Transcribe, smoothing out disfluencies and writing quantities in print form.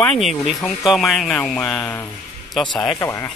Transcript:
Quá nhiều đi, không cơ mang nào mà cho sẻ các bạn ơi.